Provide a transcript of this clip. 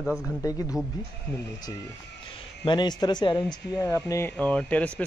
10 घंटे की धूप भी मिलनी चाहिए। मैंने इस तरह से अरेंज किया है अपने टेरेस पे।